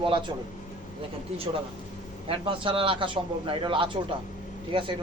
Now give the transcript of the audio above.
বলা চলে। দেখেন 300 টাকা, অ্যাডভান্স ছাড়া রাখা সম্ভব না। এটা হলো আঁচলটা, ঠিক আছে। এটা।